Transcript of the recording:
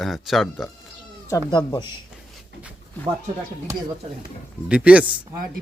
হ্যাঁ, চার দাঁত। চার দাঁত বয়স। বাচ্চাটা একটা ডিপিএস বাচ্চা দেখেন। ডিপিএস? হ্যাঁ।